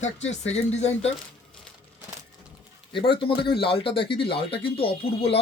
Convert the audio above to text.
থাকছে সেকেন্ড ডিজাইনটা। এবারে তোমাদেরকে আমি লালটা দেখিয়ে দিই। লালটা কিন্তু অপূর্ব লাল।